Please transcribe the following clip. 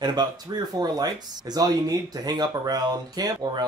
And about 3 or 4 lights is all you need to hang up around camp or around